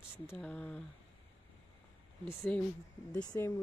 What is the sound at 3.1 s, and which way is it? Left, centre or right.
Speech, centre.